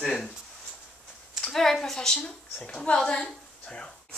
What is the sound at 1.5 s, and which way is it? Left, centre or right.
Speech, centre.